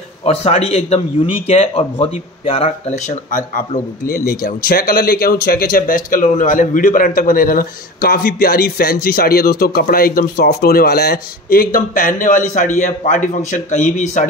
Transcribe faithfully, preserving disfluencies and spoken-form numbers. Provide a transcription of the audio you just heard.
और साड़ी एकदम यूनिक है और बहुत ही प्यारा कलेक्शन आज आप लोगों के लिए लेके आया हूँ। छह कलर लेके आया हूँ, छह के छह बेस्ट कलर होने वाले हैं। वीडियो पर एंड तक बने रहना। काफ़ी प्यारी फैंसी साड़ी है दोस्तों, कपड़ा एकदम सॉफ्ट होने वाला है, एकदम पहनने वाली साड़ी है। पार्टी फंक्शन कहीं भी इस साड़ी।